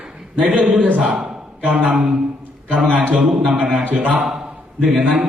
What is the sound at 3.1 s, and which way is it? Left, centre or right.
Speech, right.